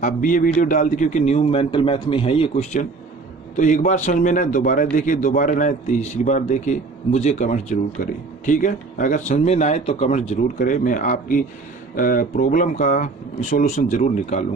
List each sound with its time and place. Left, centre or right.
0.0 s a man's voice: left